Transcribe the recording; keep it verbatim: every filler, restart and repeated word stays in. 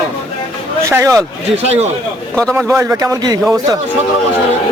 শাহিওয়াল। জি, শাহিওয়াল। কত মাস বয়স বা কেমন কি অবস্থা? সতেরো মাস হবে।